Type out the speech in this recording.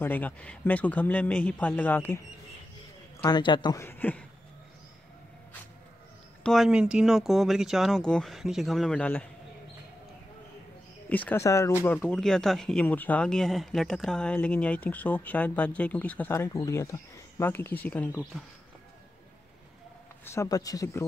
पड़ेगा। मैं इसको गमले में ही फल लगा के खाना चाहता हूँ। तो आज मैं इन तीनों को, बल्कि चारों को नीचे गमले में डाला है। इसका सारा रूट बॉल टूट गया था, ये मुरझा गया है, लटक रहा है, लेकिन I think so शायद बच जाए क्योंकि इसका सारा ही टूट गया था, बाकी किसी का नहीं टूटा, सब अच्छे से ग्रो।